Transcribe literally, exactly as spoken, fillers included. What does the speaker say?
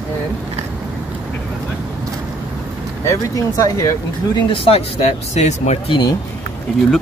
And everything inside here, including the side step, says Martini. If you look